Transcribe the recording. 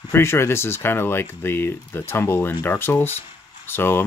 I'm pretty sure this is kind of like the tumble in Dark Souls. So